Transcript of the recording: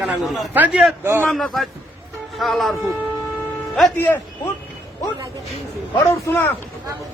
Sai diye, tuáñr mamna sai. শালার ফুত। এ দিয়ে, উঠ, উঠ। হড় উঠছো না।